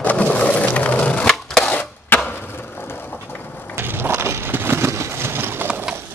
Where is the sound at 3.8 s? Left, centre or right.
Right.